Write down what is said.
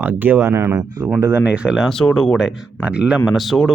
ഭാഗ്യവാനാണ്. അതുകൊണ്ട് തന്നെ ഇഖ്ലാസോടുകൂടെ നല്ല മനസ്സോടു.